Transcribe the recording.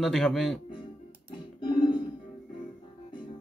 Nothing happened.